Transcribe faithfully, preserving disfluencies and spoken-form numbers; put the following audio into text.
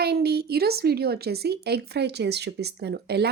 అండి, ఈరోజు వీడియో వచ్చేసి ఎగ్ ఫ్రై చేసి చూపిస్తున్నాను. ఎలా.